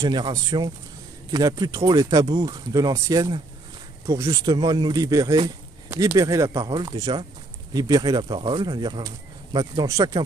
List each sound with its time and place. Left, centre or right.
0.0 s speech: centre